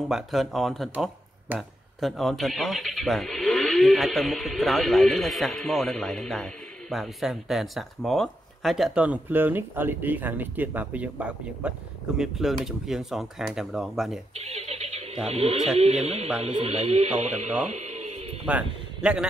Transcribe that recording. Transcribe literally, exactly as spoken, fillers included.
បាទ turn on turn off បាទ turn on turn off បាទយើងអាចទៅមុខទៅក្រោយកន្លែងនេះហើយសាកថ្មនៅកន្លែងហ្នឹងដែរបាទពិសេសមែនតើសាកថ្មហើយតាក់ទងនឹងភ្លើងនេះ L E D ខាងនេះទៀតបាទពេលយើងបើកពេលយើងបិទគឺមានភ្លើងនៅចំហៀងសងខាងតែម្ដងបាទនេះចាវាឆេះភ្លាមហ្នឹងបាទឮសំឡេងម៉ូតូតែម្ដងបាទលក្ខណៈ។